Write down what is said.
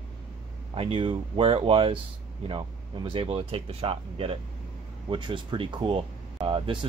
I knew where it was, you know, and was able to take the shot and get it, which was pretty cool. This